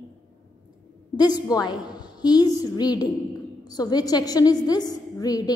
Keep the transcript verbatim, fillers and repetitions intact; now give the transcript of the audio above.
This boy, he is reading. So which action is this? Reading.